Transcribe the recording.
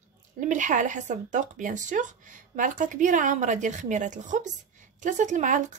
الملحة على حسب الذوق bien sûr، معلقه كبيرة عامرة ديال خميره الخبز، 3 المعالق.